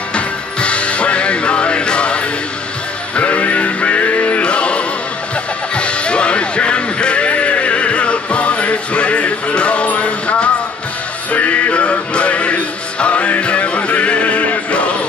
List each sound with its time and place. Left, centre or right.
0.1 s music: left